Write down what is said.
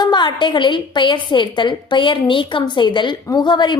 குடும்ப அட்டைகளில் பெயர் சேர்த்தல், பெயர் நீக்கம் செய்தல், முகவரி.